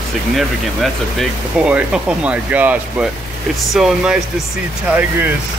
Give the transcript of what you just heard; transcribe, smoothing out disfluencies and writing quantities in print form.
Significantly, that's a big boy. Oh my gosh, but it's so nice to see Tigris.